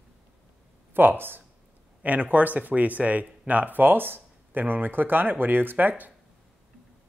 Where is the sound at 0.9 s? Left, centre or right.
Right.